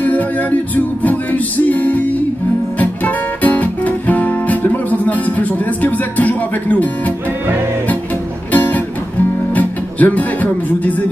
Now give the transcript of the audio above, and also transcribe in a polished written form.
De rien du tout pour réussir. J'aimerais vous entendre un petit peu chanter. Est-ce que vous êtes toujours avec nous? J'aimerais, comme je vous le disais,